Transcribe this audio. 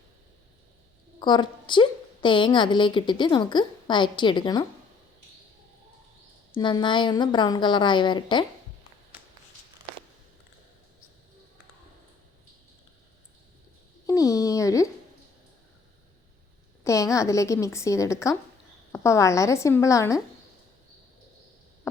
കുറച്ച് തേങ്ങ അതിലേക്കിട്ടിട്ട് നമുക്ക് വഴറ്റിയെടുക്കണം. നന്നായി ഒന്ന് ബ്രൗൺ കളറായി വരട്ടെ. ഇനി ഈ ഒരു തേങ്ങ അതിലേക്ക് മിക്സ് ചെയ്തെടുക്കാം. അപ്പോൾ വളരെ സിമ്പിളാണ്.